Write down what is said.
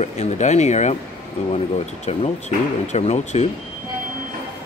In the dining area, we want to go to Terminal 2. We're in Terminal 2.